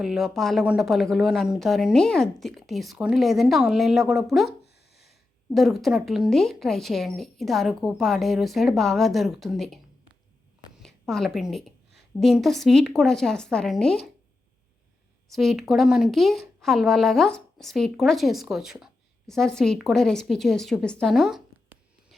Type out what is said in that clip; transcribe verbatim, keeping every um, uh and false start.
పాలగుండ పలుకులు అని అమ్ముతారండి, అది తీసుకోండి. లేదంటే ఆన్లైన్లో కూడా ఇప్పుడు దొరుకుతున్నట్లుంది, ట్రై చేయండి. ఇది అరకు పాడేరు సైడ్ బాగా దొరుకుతుంది పాలపిండి. దీంతో స్వీట్ కూడా చేస్తారండి. స్వీట్ కూడా మనకి హల్వాలాగా స్వీట్ కూడా చేసుకోవచ్చు. ఈసారి స్వీట్ కూడా రెసిపీ చేసి చూపిస్తాను.